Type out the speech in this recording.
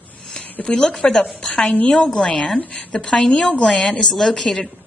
If we look for the pineal gland, the pineal gland is located